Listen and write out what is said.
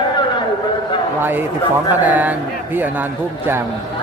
ไล่12 คะแนน พี่อนันต์พุ่มแจ่ม